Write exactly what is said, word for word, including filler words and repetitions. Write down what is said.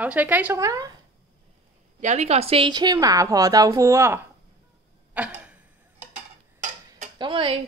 口水雞餸啦，有呢個四川麻婆豆腐喎。咁我哋。